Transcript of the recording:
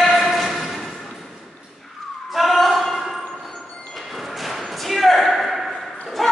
Tunnel. Teeter.